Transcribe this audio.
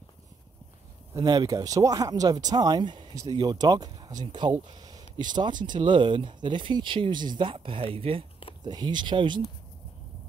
And there we go. So what happens over time is that your dog, as in Colt, is starting to learn that if he chooses that behaviour that he's chosen,